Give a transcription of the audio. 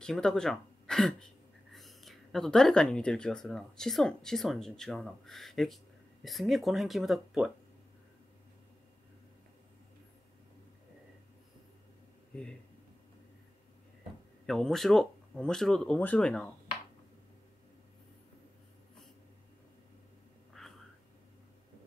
キムタクじゃん。あと誰かに似てる気がするな。子孫じゃ違うな。すんげえこの辺キムタクっぽい。いや、面白いな。